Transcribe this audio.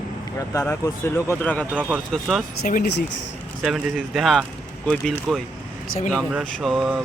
আর তারা করছিল কত টাকা তোরা খরচ করছস? 76। 76। দেখা কই বিল কই? তো আমরা সব।